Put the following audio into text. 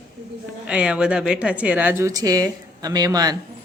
અહીંયા બધા બેઠા છે, રાજુ છે, આ મહેમાન.